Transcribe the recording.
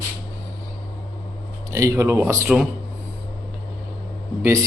এই হলো ওয়াশরুম। বেশি।